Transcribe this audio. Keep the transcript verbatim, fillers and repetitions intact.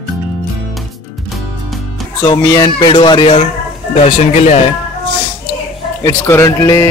So me and Pedu are here, दर्शन के लिए आए। It's currently.